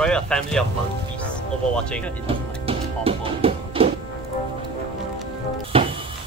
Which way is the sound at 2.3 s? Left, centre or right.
Centre.